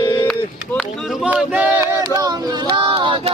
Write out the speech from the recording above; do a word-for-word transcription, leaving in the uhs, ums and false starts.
বন্ধুর মনে রং।